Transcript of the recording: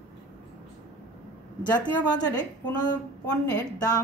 জাতীয় বাজারে কোনো পণ্যের দাম।